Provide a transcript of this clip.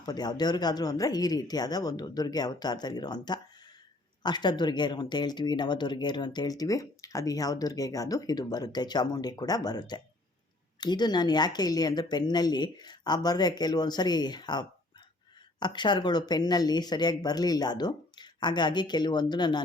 ಯಾವ ದೇವ್ರಿಗಾದರೂ ಅಂದರೆ ಈ ರೀತಿಯಾದ ಒಂದು ದುರ್ಗೆ ಅವತಾರದಲ್ಲಿರುವಂಥ ಅಷ್ಟದುರ್ಗೆಯರು ಅಂತ ಹೇಳ್ತೀವಿ, ನವದುರ್ಗೆಯರು ಅಂತ ಹೇಳ್ತೀವಿ. ಅದು ಯಾವ ದುರ್ಗೆಗಾದರೂ ಇದು ಬರುತ್ತೆ, ಚಾಮುಂಡಿ ಕೂಡ ಬರುತ್ತೆ. ಇದು ನಾನು ಯಾಕೆ ಇಲ್ಲಿ ಅಂದರೆ ಪೆನ್ನಲ್ಲಿ ಆ ಬರೆದ ಕೆಲವೊಂದು ಸರಿ ಆ ಅಕ್ಷರಗಳು ಪೆನ್ನಲ್ಲಿ ಸರಿಯಾಗಿ ಬರಲಿಲ್ಲ ಅದು. ಹಾಗಾಗಿ ಕೆಲವೊಂದನ್ನು ನಾನು.